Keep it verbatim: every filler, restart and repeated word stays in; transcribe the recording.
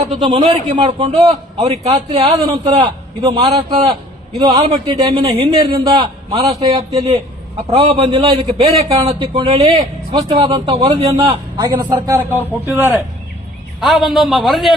ಮನವರಿಕೆ ಮಾಡಿಕೊಂಡು ಅವ್ರಿಗೆ ಖಾತ್ರಿ ಆದ ನಂತರ ಇದು ಮಹಾರಾಷ್ಟ್ರದ ಇದು ಆಲ್ಮಟ್ಟಿ ಡ್ಯಾಮಿನ ಹಿನ್ನೀರಿನಿಂದ ಮಹಾರಾಷ್ಟ್ರ ವ್ಯಾಪ್ತಿಯಲ್ಲಿ ಆ ಪ್ರವಾಹ ಬಂದಿಲ್ಲ, ಇದಕ್ಕೆ ಬೇರೆ ಕಾರಣ ತಿಕ್ಕೊಂಡು ಹೇಳಿ ಸ್ಪಷ್ಟವಾದಂತಹ ವರದಿಯನ್ನ ಆಗಿನ ಸರ್ಕಾರಕ್ಕೆ ಅವರು ಕೊಟ್ಟಿದ್ದಾರೆ. ಆ ಒಂದು ಮ- ವರದಿಯನ್ನು.